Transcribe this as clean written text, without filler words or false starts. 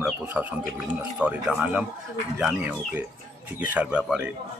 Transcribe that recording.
আমরা প্রশাসনকে বিভিন্ন স্তরে জানালাম, জানিয়ে ওকে চিকিৎসার ব্যাপারে।